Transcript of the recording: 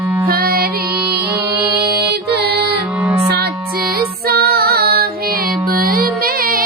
खरीद सच साहिब।